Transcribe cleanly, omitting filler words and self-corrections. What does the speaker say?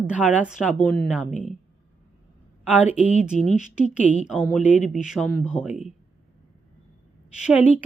ধারাশ্রাবণ নামে। আর এই জিনিসটিকেই অমলের বিষম ভয়। শ্যালিকা।